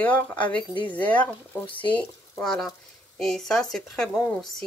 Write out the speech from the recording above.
Avec des herbes aussi, voilà. Et ça, c'est très bon aussi.